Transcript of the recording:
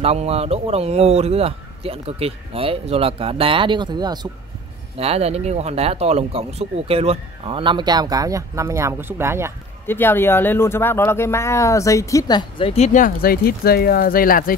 Đong đỗ, đong ngô thứ rồi, tiện cực kỳ. Đấy, rồi là cả đá đi các thứ là xúc đá ra những cái hòn đá to lồng cổng xúc ok luôn. Đó, 50k một cái nhá, 50.000 một cái xúc đá nha. Tiếp theo thì lên luôn cho bác đó là cái mã dây thít này, dây thít nhá, dây thít, dây lạt, dây.